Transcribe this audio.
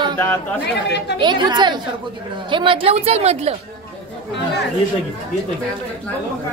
एक उचल, हे मधलं उचल, मधलं. येतं की, येतं की.